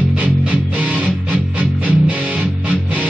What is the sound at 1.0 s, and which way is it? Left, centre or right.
Music, right.